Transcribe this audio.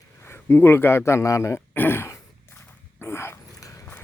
உங்களுக்காகத்தான் நான்.